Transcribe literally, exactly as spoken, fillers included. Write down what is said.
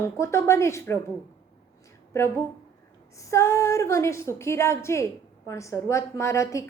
શંકો તો બને જ પ્રભુ. પ્રભુ, સર્વને સુખી રાખજે, પણ શરૂઆત મારાથી.